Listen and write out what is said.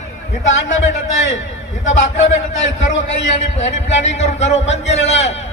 इथं अन्न भेटत नाही, इथं भाकऱ्या भेटत नाही, सर्व काही यांनी प्लॅनिंग करून सर्व बंद केलेलं आहे.